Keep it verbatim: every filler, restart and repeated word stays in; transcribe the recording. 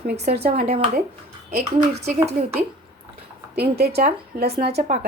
मिक्सरच्या भांड्यामध्ये एक मिरची घेतली होती, तीन ते चार लसणाच्या पाकळ्या.